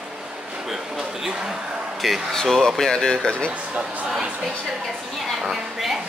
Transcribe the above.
Weh, aku dah terlihat. Okay, so apa yang ada kat sini? Yang special kat sini ayam breast.